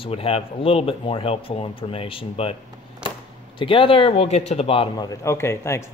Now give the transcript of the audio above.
Would have a little bit more helpful information, but together we'll get to the bottom of it. Okay, thanks.